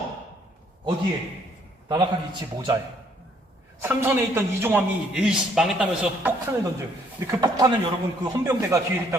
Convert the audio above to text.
어디에? 나나카 기이치 모자에. 삼선에 있던 이종암이 에이씨 망했다면서 폭탄을 던져요. 근데 그 폭탄을 여러분 그 헌병대가 뒤에 있다가.